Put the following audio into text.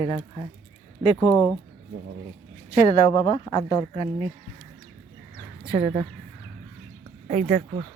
রাখা। দেখো, ছেড়ে দাও বাবা, আর দরকার নেই, ছেড়ে দাও। এই দেখো।